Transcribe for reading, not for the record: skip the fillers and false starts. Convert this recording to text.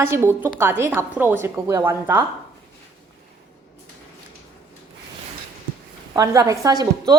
145쪽까지 다 풀어오실 거고요. 완자 145쪽.